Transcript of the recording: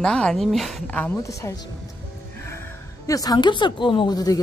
나 아니면 아무도 살지 못해. 이거 삼겹살 구워 먹어도 되겠다.